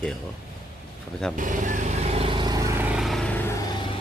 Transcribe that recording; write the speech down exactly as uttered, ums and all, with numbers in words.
감사합니다.